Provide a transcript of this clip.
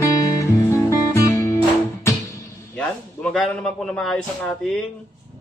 Yan, gumagana naman po na maayos ang ating